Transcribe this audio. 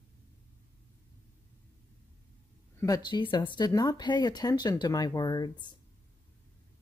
But Jesus did not pay attention to my words.